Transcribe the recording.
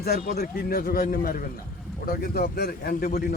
চার পদের কীটনাশক আইনে মারবেন না, ওটা কিন্তু আপনার অ্যান্টিবডি।